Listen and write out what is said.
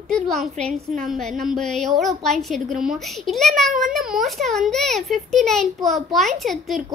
கொடுத்துருவாங்க ஃப்ரெண்ட்ஸ். நம்ம எவ்வளோ பாயிண்ட்ஸ் எடுக்கிறோமோ. இல்லை, நாங்கள் வந்து மோஸ்ட்டாக வந்து 59 பாயிண்ட்ஸ் எடுத்திருக்கோம்.